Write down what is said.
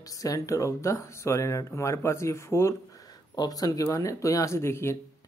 Centre of the solenoid. हमारे पास ये 4 option given है। तो यहाँ से देखिए।